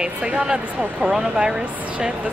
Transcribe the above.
So y'all know this whole coronavirus shit that's